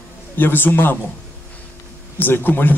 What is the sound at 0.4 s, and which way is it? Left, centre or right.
Speech, left.